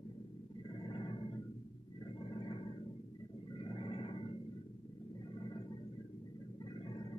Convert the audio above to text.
(no speech)